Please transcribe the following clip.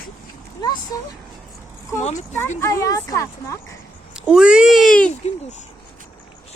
Nasıl koltuktan ayağa kalkmak? Uy. Düzgün dur.